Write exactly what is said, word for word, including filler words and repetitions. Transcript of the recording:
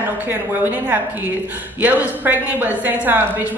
No care in the world. We didn't have kids. Yeah, we was pregnant, but at the same time, bitch,